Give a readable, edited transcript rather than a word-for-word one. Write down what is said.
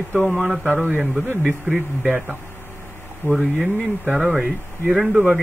தனித்துவமான தரவு என்பது டிஸ்கிரீட் டேட்டா. ஒரு எண்ணின் தரவை இரண்டு வகை.